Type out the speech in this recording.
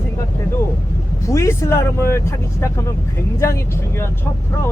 생각해도 V 슬라럼을 타기 시작하면 굉장히 중요한 첫.